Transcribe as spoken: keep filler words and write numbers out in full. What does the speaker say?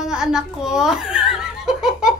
Mga anak ko.